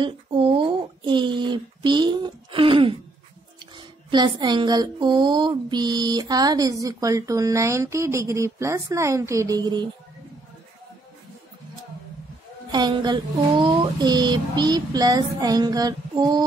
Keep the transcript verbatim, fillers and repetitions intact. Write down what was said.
O A P plus angle O B R is equal to ninety degree plus ninety degree. Angle O A P plus angle O.